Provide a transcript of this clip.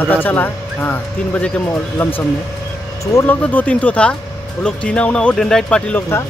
पता चला हाँ 3 बजे के लमसम में चोर लोग तो 2-3 तो था, वो लोग टीना उना वो डेंड्राइट पार्टी लोग था।